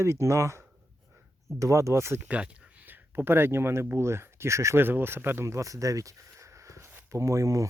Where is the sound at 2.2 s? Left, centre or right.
Right.